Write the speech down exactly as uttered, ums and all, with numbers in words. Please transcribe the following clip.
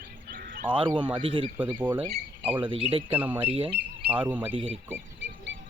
ஆர்வம் அதிகரிப்பது போல அவளது இடைக்கணம் அறிய ஆர்வம் அதிகரிக்கும்.